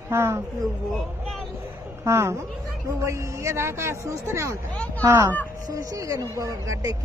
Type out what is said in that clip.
నువ్వు పోయేదాకా చూస్తూనే ఉంటా. చూసి ఇక నువ్వు గడ్డ ఎక్కి.